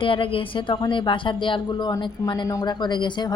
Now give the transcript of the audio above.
গেছে, তখন এই বাসার দেয়ালগুলো অনেক মানে নোংরা করে গেছে।